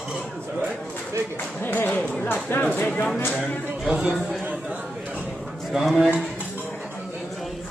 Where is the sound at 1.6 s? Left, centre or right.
Left.